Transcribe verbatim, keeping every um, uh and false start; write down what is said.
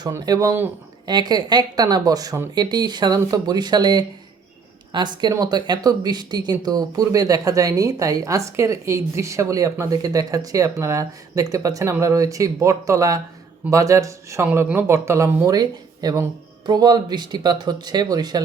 এবং এক একটানা বর্ষণ। এটি সাধারণত বরিশালে আজকের মতো এত বৃষ্টি কিন্তু পূর্বে দেখা যায়নি, তাই আজকের এই দৃশ্যাবলী আপনাদেরকে দেখাচ্ছি। আপনারা দেখতে পাচ্ছেন আমরা রয়েছি বটতলা বাজার সংলগ্ন বটতলা মোড়ে এবং প্রবল বৃষ্টিপাত হচ্ছে বরিশাল।